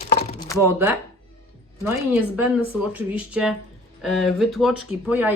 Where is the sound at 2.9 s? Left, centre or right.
Centre.